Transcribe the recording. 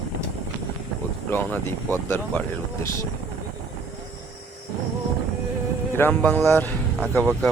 রওনা দিই পদ্মার পাড়ের উদ্দেশ্যে। গ্রাম বাংলার আঁকাবাঁকা।